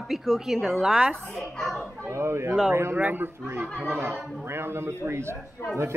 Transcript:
Be cooking the last Oh yeah, round load, right? number 3 coming up. Round number 3's. Look.